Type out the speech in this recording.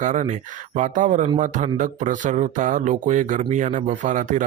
કારણે વાતાવરણમાં ઠંડક પ્રસરતા લોકોએ ગરમી અને બફારાથી.